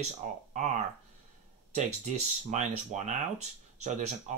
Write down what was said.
This R takes this minus 1 out. So there's an